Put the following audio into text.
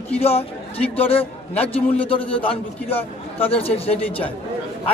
বিক্রি হয় ঠিক দরে, ন্যায্য মূল্য দরে যে ধান বিক্রি হয় তাদের সেটাই চায়।